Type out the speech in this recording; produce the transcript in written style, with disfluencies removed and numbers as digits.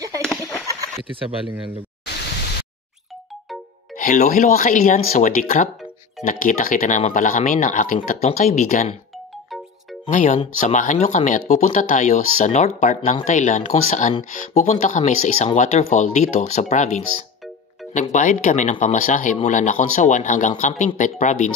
Iti sabali nga lugar. Hello, hello kakailian, sawadee krap. Nakita-kita naman pala kami ng aking tatlong kaibigan. Ngayon, samahan nyo kami at pupunta tayo sa north part ng Thailand kung saan pupunta kami sa isang waterfall dito sa province. Nagbayad kami ng pamasahe mula Nakhon Sawan hanggang Kamphaeng Phet Province.